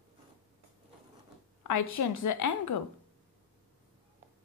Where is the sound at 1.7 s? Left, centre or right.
Left.